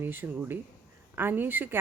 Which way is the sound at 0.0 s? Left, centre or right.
Right.